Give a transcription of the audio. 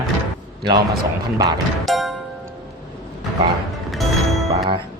เรามา 2,000 บาทเอง ไป ไป